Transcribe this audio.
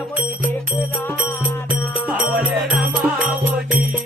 मध्ये देखला. सावळे रामावजी.